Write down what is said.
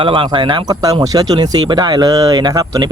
ระหว่างใส่น้ำก็เติมหัวเชื้อจุลินทรีย์ไปได้เลยนะครับตัวนี้